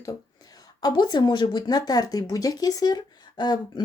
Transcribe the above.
Або це може бути натертий будь-який сир.